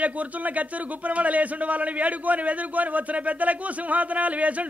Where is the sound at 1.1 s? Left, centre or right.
Right.